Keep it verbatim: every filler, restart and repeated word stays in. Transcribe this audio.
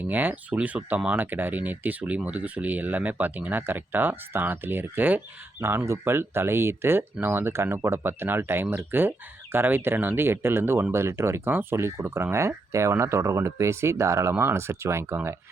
சுழி சுத்தமான கிடாரி, நெத்தி சுழி, முதுகு சுழி எல்லாமே பார்த்தீங்கன்னா கரெக்டாக ஸ்தானத்துலேயே இருக்குது. நான்கு பல், தலையீத்து, இன்னும் வந்து கண்ணு போட பத்து நாள் டைம் இருக்குது. கறவை திறன் வந்து எட்டுலேருந்து ஒன்பது லிட்டர் வரைக்கும் சொல்லி கொடுக்குறோங்க. தேவைன்னா தொடர்பு கொண்டு பேசி தாராளமாக அனுசரித்து வாங்கிக்கோங்க.